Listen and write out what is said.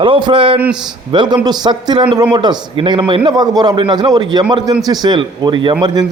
Hello friends, welcome to Sakthi Land Promoters. இன்றைக்கி நம்ம என்ன பார்க்க போகிறோம் அப்படின்னாச்சுன்னா, ஒரு எமர்ஜென்சி சேல். ஒரு எமர்ஜென்சி.